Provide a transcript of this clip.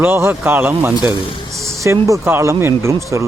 உலோக காலம் வந்தது. செம்பு காலம் என்றும்.